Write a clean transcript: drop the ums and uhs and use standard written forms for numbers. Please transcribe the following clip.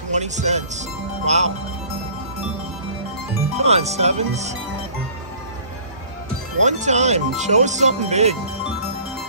20 cents. Wow. Come on, sevens. One time, show us something big.